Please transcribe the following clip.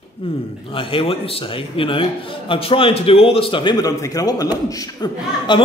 I hear what you say, you know. I'm trying to do all the stuff. Inward, I'm thinking, I want my lunch. I'm